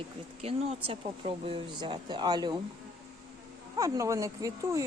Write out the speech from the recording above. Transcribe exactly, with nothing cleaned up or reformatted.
Квітки, ну це попробую взяти. Аліум. Гарно вони квітують.